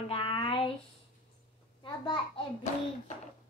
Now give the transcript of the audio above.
Guys. How about a big?